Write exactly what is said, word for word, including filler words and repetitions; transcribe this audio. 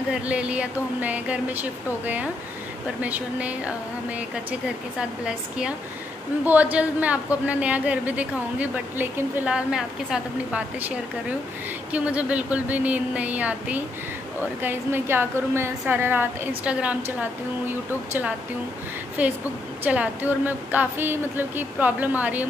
घर ले लिया तो हम नए घर में शिफ्ट हो गए हैं। परमेश्वर ने हमें एक अच्छे घर के साथ ब्लेस किया। बहुत जल्द मैं आपको अपना नया घर भी दिखाऊंगी, बट लेकिन फ़िलहाल मैं आपके साथ अपनी बातें शेयर कर रही हूँ कि मुझे बिल्कुल भी नींद नहीं आती। और गाइज़ मैं क्या करूँ, मैं सारा रात इंस्टाग्राम चलाती हूँ, यूट्यूब चलाती हूँ, फेसबुक चलाती हूँ और मैं काफ़ी मतलब कि प्रॉब्लम आ रही है।